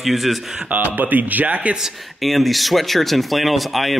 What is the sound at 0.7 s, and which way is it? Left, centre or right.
Speech, right.